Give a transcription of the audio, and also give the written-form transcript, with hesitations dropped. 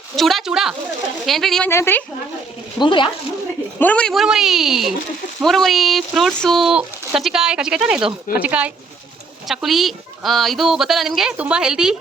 ಚೂಡ ಚೂಡ ಏನ್ರಿ ನೀವೇನ್ ಏನಂತೀರಿ? ಬುಂಗುರ್ಯಾ? ಮುರುಮುರಿ ಮುರುಮುರಿ ಮುರುಮುರಿ, ಫ್ರೂಟ್ಸು, ಕರ್ಚಿಕಾಯಿ. ಕರ್ಚಿಕಾಯಿ ತಾನೇ ಇದು? ಕರ್ಚಿಕಾಯಿ, ಚಕ್ಕುಲಿ. ಇದು ಗೊತ್ತಲ್ಲ ನಿಮಗೆ, ತುಂಬಾ ಹೆಲ್ದಿ.